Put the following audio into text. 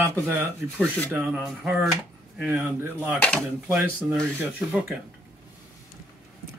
Top of that, you push it down on hard and it locks it in place, and there you got your bookend.